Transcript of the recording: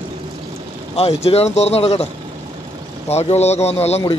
ആ ഇച്ചിരി നേരം തുറന്ന് കിടക്കട്ടെ, ബാക്കിയുള്ളതൊക്കെ വന്ന് വെള്ളം കുടിക്കും.